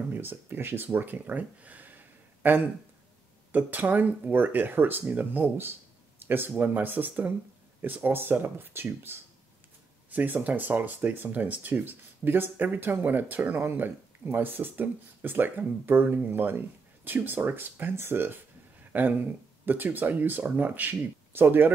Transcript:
Music because she's working, right? And the time where it hurts me the most is when my system is all set up with tubes. See, sometimes solid state, sometimes tubes. Because every time when I turn on my system, it's like I'm burning money. Tubes are expensive, and the tubes I use are not cheap. So the other